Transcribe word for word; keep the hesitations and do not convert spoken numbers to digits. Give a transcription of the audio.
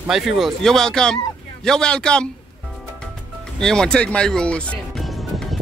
My free rose. You're welcome. You're welcome. You want to take my rose.